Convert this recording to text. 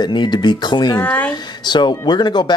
That need to be cleaned. So we're going to go back.